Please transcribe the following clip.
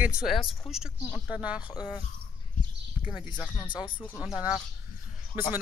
Gehen zuerst frühstücken und danach gehen wir die Sachen uns aussuchen und danach müssen wir